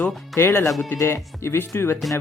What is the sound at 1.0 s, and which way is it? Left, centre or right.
Speech, left.